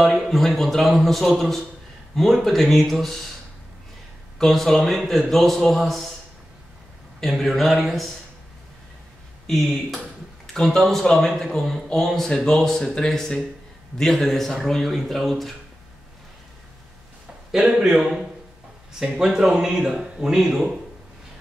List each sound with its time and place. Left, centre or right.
0.0 s a man's voice: centre
4.4 s a man's voice: centre
7.2 s a man's voice: centre
9.5 s a man's voice: centre
10.4 s a sound: centre
10.8 s a man's voice: centre
17.6 s a man's voice: centre